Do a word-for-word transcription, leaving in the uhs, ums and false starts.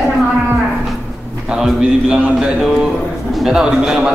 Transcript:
Sama orang-orang? Kalau dibilang medok itu nggak tahu dibilang apa.